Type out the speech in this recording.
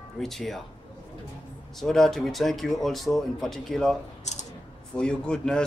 Reach here. So that we thank you also in particular for your goodness.